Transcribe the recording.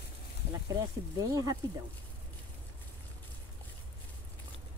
Ela cresce bem rapidão.